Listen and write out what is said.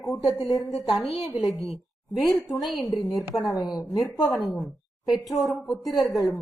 கூட்டத்திலிருந்து தனியே விலகி வேறு துணையின்றி நிற்பவனையும் பெற்றோரும் புத்திரர்களும்.